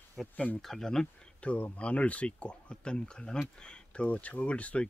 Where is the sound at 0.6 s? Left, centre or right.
Centre.